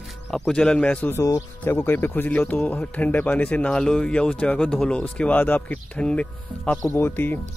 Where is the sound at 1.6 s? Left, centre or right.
Left.